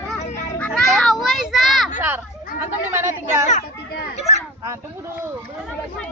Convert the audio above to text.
Bentar. Antum di mana tinggal? Ah, tunggu dulu. Belum dibagi.